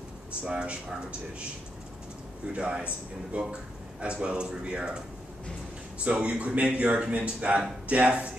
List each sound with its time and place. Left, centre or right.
0.4 s a man's voice: centre
2.5 s a man's voice: right
6.0 s a man's voice: right